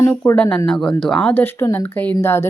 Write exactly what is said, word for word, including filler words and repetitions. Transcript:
ಕೂಡ ನನಗೊಂದು ಆದಷ್ಟು ನನ್ನ ಕೈಯಿಂದ ಆದಷ್ಟು.